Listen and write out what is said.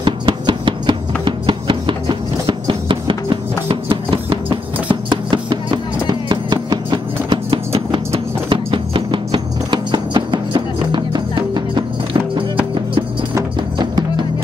(no speech)